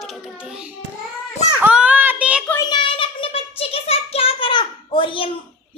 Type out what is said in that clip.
क्या करते हैं। ओ देखो इनाया ने अपने बच्चे के साथ क्या करा। और ये।